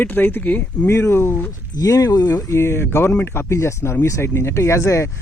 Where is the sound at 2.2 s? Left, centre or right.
Left.